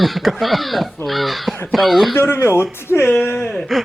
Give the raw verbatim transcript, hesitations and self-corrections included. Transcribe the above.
큰일 났어. 나 올여름에 어떻게 해.